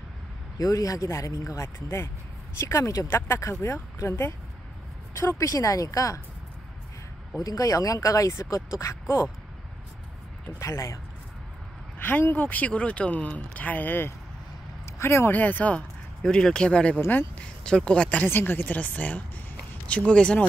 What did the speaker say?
요리하기 나름인 것 같은데 식감이 좀 딱딱하고요. 그런데 초록빛이 나니까 어딘가 영양가가 있을 것도 같고 좀 달라요. 한국식으로 좀 잘 활용을 해서 요리를 개발해 보면 좋을 것 같다는 생각이 들었어요. 중국에서는.